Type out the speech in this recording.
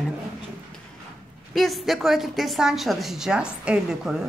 Biz dekoratif desen çalışacağız. El dekoru.